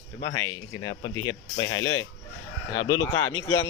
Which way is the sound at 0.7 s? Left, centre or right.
Centre.